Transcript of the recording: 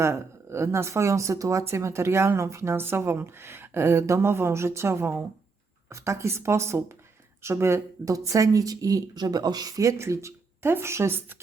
Na swoją sytuację materialną, finansową, domową, życiową w taki sposób, żeby docenić i żeby oświetlić te wszystkie.